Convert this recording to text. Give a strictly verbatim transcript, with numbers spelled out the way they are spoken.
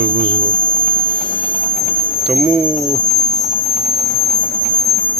Розложило. Тому.